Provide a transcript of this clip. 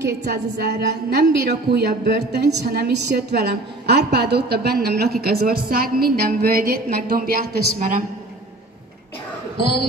200 000-rel. Nem bírok újabb börtönt, s ha nem is jött velem. Árpád óta bennem lakik az ország, minden völgyét meg dombját ismerem.